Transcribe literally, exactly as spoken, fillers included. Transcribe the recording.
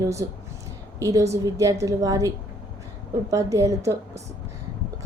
ఈరోజు ఈరోజు విద్యార్థులు వారి ఉపాధ్యాయులతో.